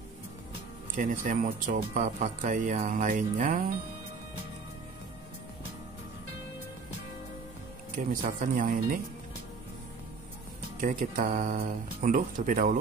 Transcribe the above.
Oke, ini saya mau coba pakai yang lainnya. Oke, misalkan yang ini. Oke, kita unduh terlebih dahulu.